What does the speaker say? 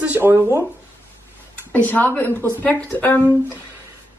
Euro. Ich habe im Prospekt